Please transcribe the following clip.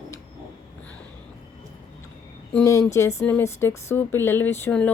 నేను చేసిన మిస్టేక్స్ పిల్లల విషయంలో.